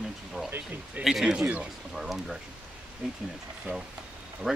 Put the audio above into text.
Inches across. 18 inches across. I'm sorry, wrong direction. 18 inches. So a